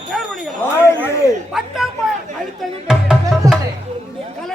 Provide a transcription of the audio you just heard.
பேருணிகள் பட்டம் அளித்தது. கலை.